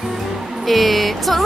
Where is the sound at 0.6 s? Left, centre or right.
Centre.